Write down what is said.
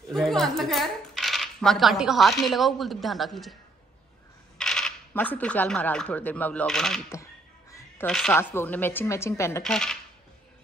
माँ आंटी का हाथ नहीं लगाओ कुलदीप, ध्यान रख लीजिए। मासी तू चल मारा थोड़ी देर में व्लॉग बना देते। तो सास बहू ने मैचिंग मैचिंग पहन रखा है।